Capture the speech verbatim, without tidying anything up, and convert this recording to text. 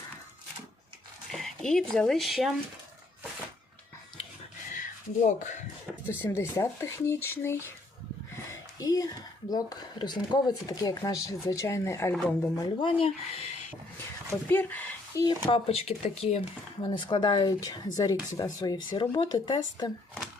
І взяли ще блок сто сімдесят технічний і блок рисунковий, це такий, як наш звичайний альбом до малювання, папір і папочки такі, вони складають за рік сюди свої всі роботи, тести.